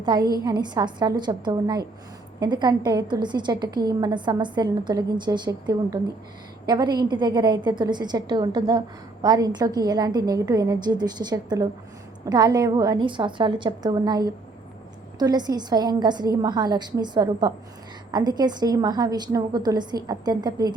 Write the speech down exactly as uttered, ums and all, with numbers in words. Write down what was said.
అని శాస్త్రాలు చెబుతూ ఉన్నాయి. ఎందుకంటే తులసి చెట్టుకి మన సమస్యలను తొలగించే శక్తి ఉంటుంది. ఎవరి ఇంటి దగ్గర అయితే తులసి చెట్టు ఉంటుందో వారి ఇంట్లోకి ఎలాంటి నెగిటివ్ ఎనర్జీ, దుష్ట శక్తులు రాలేవు అని శాస్త్రాలు చెప్తూ ఉన్నాయి. తులసి స్వయంగా శ్రీ మహాలక్ష్మి స్వరూపం. అందుకే శ్రీ మహావిష్ణువుకు తులసి అత్యంత ప్రీతి.